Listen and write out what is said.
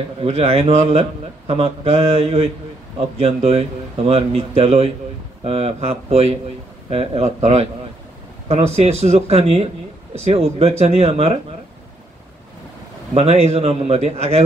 Guri rage no parle hamakkai oi ogyan doi, tomar mitte loi, pap loi egottor oi. Karon se sujokkani, se obbessani amar bana ei jonomot noi de, age.